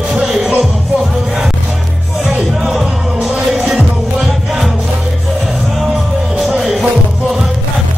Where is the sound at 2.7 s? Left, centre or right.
Centre.